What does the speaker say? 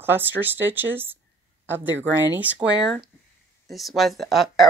Cluster stitches of the granny square. This was